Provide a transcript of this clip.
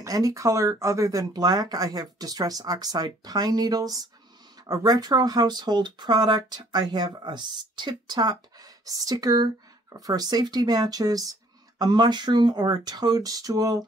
Any color other than black, I have Distress Oxide Pine Needles. A retro household product, I have a TipTop sticker for safety matches, a mushroom or a toadstool.